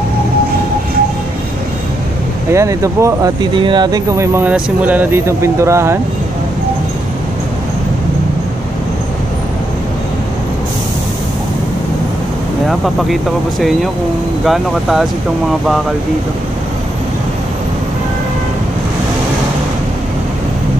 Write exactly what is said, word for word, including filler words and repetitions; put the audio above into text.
Ayan, ito po, at titingnan natin kung may mga nasimula na dito pinturahan. Ayan, papakita ko po sa inyo kung gaano kataas itong mga bakal dito.